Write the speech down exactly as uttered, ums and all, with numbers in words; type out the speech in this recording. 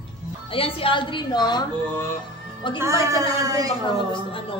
Ayan si Aldrin, no? Po. Mag-invite ka na, Aldrin, baka magusto ano.